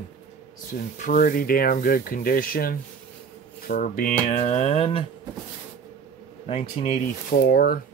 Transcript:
It's in pretty damn good condition for being 1984.